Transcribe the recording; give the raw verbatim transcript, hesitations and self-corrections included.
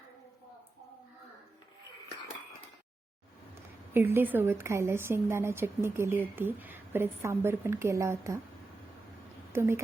इडलीसोबत खायला शेंगदाणा चटणी केली होती, परत सांबर पण केला होता. तुम्ही.